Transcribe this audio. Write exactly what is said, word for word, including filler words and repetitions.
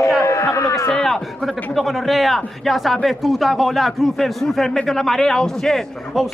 Hago lo que sea, contra te puto gonorrea. Ya sabes, tú te hago la cruz en surf en medio de la marea. Oh shit, oh.